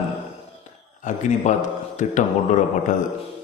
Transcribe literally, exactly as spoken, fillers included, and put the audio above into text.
அக்னிபாத் திட்டம் கொண்டு வரப்பட்டது.